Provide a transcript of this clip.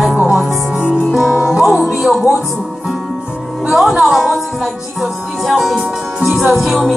For us? What will be your go-to? We all know our go-to is like, Jesus, please help me. Jesus, heal me.